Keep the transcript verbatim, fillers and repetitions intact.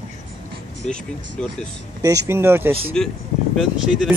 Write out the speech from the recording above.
beş bin dört S. beş bin dört S. Şimdi ben şey dedim.